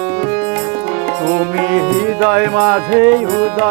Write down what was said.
তুমি হৃদয় মাঝে উদয়।